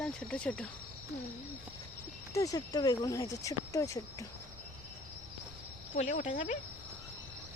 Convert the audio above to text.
ছোট ছোট ছোট্ট ছোট্ট বেগুন হয়েছে, ছোট্ট ছোট্ট। কোলে ওঠা যাবে?